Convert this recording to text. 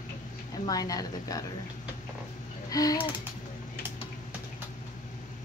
And mine out of the gutter.